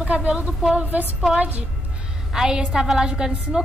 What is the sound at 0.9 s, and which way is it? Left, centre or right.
Speech, right.